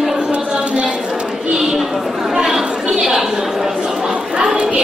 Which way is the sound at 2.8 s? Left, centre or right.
Centre.